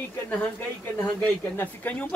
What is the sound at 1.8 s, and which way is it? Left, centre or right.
Speech, centre.